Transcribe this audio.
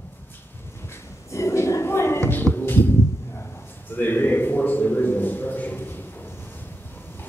So they reinforced the original structure.